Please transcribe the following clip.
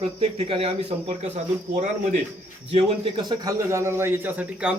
प्रत्येक ठिकाणी आम्ही संपर्क साधून पोरांमध्ये जेवण ते कसं खाल्लं जाणार नाही याच्यासाठी काम.